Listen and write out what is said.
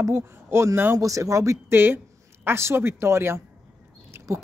ou não, você vai obter a sua vitória. Porque